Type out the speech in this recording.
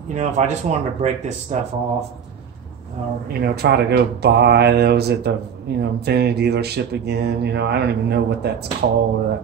You know, if I just wanted to break this stuff off, or, you know, try to go buy those at the, you know, Infiniti dealership again, you know, I don't even know what that's called or that.